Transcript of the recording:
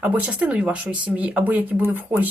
або частиною вашої сім'ї, або які були вхожі.